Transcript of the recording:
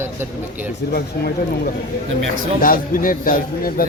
That will be clear. বেশিরভাগ সময়টা নোংরা থাকে। ম্যাক্সিমাম। ডাস্টবিনের।